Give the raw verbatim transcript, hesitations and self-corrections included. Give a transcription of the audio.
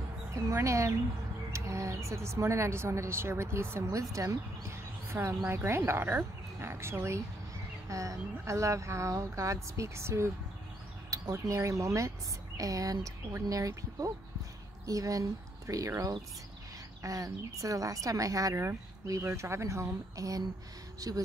Good morning. Uh, so this morning I just wanted to share with you some wisdom from my granddaughter, actually. Um, I love how God speaks through ordinary moments and ordinary people, even three-year-olds. Um, so the last time I had her, we were driving home and she was